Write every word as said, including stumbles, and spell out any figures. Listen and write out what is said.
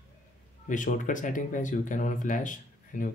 With shortcut setting friends, you can on flash and you